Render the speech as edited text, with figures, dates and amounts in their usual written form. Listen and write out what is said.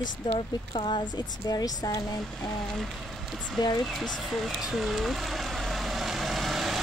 This door because it's very silent and it's very peaceful too.